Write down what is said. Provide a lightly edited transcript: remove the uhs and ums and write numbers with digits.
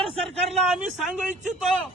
सरकारला आम्ही सांगू इच्छितो.